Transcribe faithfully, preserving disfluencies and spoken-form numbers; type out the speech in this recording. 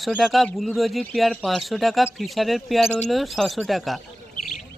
টাকা, blue রোজির pair পাঁচশো টাকা, ফিশারের পেয়ার হলো ছশো টাকা।